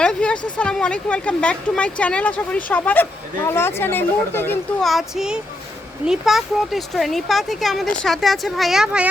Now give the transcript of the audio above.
Hello viewers, আসসালামু আলাইকুম, welcome back to my channel. আশা করি সবাই ভালো আছেন। এই মুহূর্তে কিন্তু আছি নিপা ক্লথ স্টোরে। নিপা থেকে আমাদের সাথে আছে ভাইয়া। ভাইয়া।